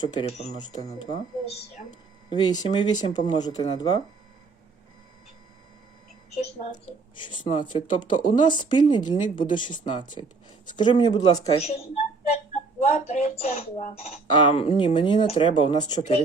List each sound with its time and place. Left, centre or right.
0.0 s speech: left
2.3 s speech: centre
6.3 s speech: left